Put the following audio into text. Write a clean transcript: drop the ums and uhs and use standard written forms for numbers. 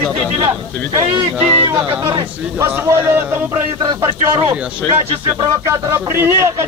ГАИ Киева, который позволил этому бронетранспортеру в качестве провокатора приехать.